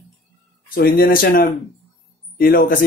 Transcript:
So hindi na siya nag-ilaw kasi.